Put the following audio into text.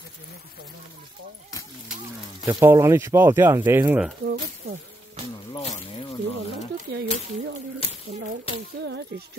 Cov paus los nej tsis paub thiab ntev heev lawm.